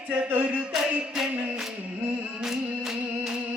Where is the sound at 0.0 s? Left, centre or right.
Right.